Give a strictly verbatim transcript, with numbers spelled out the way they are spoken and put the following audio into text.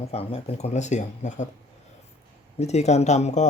ฝั่งเนี่ยเป็นคนละเสียงนะครับ วิธีการทำก็